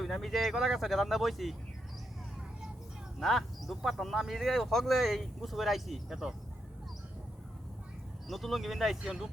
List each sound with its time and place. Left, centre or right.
0.0 s speech: centre
3.2 s speech: centre
8.3 s speech: centre